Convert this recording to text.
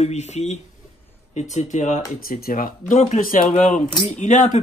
Wi-Fi, etc., etc. Donc le serveur, donc lui, il est un peu